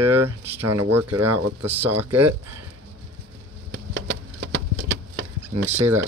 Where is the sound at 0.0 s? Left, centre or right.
Right.